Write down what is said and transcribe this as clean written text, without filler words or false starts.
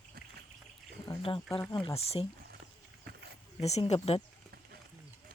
Parang kang lasing. Lasing ka, Brad?